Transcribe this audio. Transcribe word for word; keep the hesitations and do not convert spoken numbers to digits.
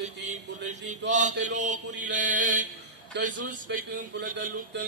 Timpurile și din toate locurile, căzuți pe câmpurile de luptă.